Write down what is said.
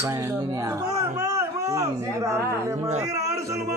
சீக்கிரம் ஆடு சொல்லுமா.